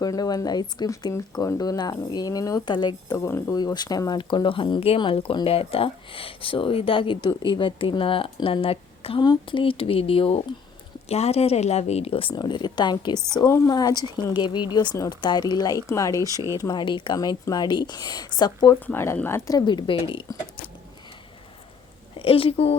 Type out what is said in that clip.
ಒಂದು ice cream ತಿಂದ್ಕೊಂಡು, ನಾನು ಏನೇನೋ ತಲೆಗೆ ತೊಗೊಂಡು ಯೋಚನೆ ಮಾಡಿಕೊಂಡು ಹಾಗೆ ಮಲ್ಕೊಂಡೆ, ಆಯಿತಾ. ಸೊ ಇದಾಗಿದ್ದು ಇವತ್ತಿನ ನನ್ನ ಕಂಪ್ಲೀಟ್ ವಿಡಿಯೋ. ಯಾರ್ಯಾರೆಲ್ಲ ವೀಡಿಯೋಸ್ ನೋಡಿದ್ರಿ, thank you so much. ಹೀಗೆ ವೀಡಿಯೋಸ್ ನೋಡ್ತಾ ಇರಿ, ಲೈಕ್ ಮಾಡಿ, ಶೇರ್ ಮಾಡಿ, ಕಮೆಂಟ್ ಮಾಡಿ, ಸಪೋರ್ಟ್ ಮಾಡೋದು ಮಾತ್ರ ಬಿಡಬೇಡಿ ಎಲ್ರಿಗೂ.